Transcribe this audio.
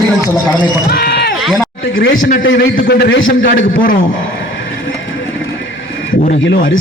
சொல்ல கடமைப்பட்டிருக்கிறேன். ஏன்னா ரேஷன் அட்டை வைத்துக் கொண்டு ரேஷன் கார்டுக்கு போறோம். 1 கிலோ அரிசி.